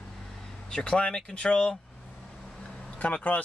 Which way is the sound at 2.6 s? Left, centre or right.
Left.